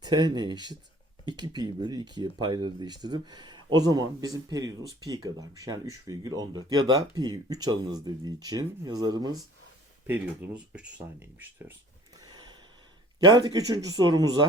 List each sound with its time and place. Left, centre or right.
0.0 s speech: centre
12.2 s a sound: centre
13.1 s speech: centre